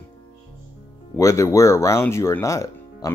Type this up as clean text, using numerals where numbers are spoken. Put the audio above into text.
Whether we're around you or not.